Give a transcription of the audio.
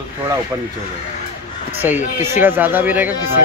थोड़ा ऊपर नीचे हो जाएगा। सही है, किसी का ज़्यादा भी रहेगा, किसी।